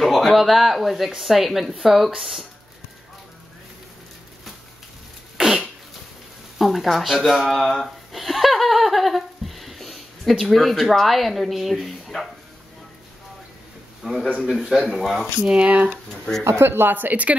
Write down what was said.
Well, that was excitement, folks. Oh my gosh. Ta-da! It's really dry underneath. Yep. Well, it hasn't been fed in a while. Yeah. I'll put lots of, it's going to